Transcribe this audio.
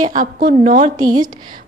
आपको north east.